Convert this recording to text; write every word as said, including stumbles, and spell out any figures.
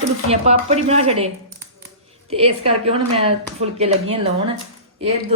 لکیاں پاپڑ ہی بنا چھڈے، تے اس کر کے ہن میں پھلکے لگیاں لاؤن ایہہ۔